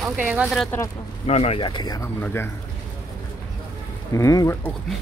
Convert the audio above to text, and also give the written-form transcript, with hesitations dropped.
Aunque yo encontré otra cosa. No, no, ya que ya vámonos ya.